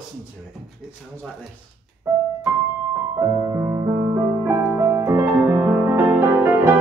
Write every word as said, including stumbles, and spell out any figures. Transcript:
Listen to it. It sounds like this.